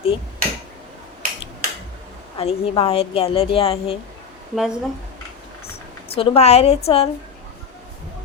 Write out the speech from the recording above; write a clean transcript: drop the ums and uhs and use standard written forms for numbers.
ती. आणि ही बाहेर गॅलरी आहे. बाजूला सोनू, बाहेर ये, चल.